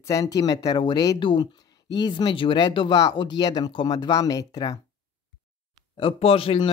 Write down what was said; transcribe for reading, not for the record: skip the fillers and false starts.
cm u redu i između redova od 1,2 metra. Poželjno.